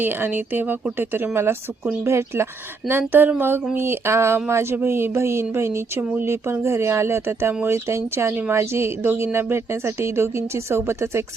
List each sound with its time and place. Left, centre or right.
0.0 s speech: right